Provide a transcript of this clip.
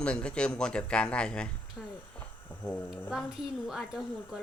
หนึ่งก็เจอมังกรจัดการได้ใช่ไหม ใช่ โอ้โห บางทีหนูอาจจะโหดกว่า